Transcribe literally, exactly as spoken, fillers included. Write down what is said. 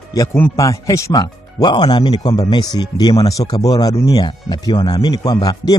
ya kumpa heshima. Wao wanaamini kwamba Messi ndiye mwanasoka bora wa dunia na pia wanaamini kwamba ndiye